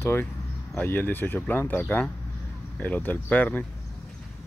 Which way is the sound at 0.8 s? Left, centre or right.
Left.